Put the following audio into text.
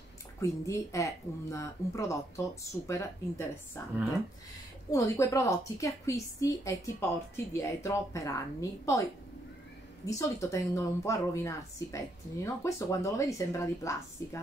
Quindi è un prodotto super interessante. Uno di quei prodotti che acquisti e ti porti dietro per anni. Poi di solito tendono un po' a rovinarsi i pettini, no? Questo quando lo vedi sembra di plastica.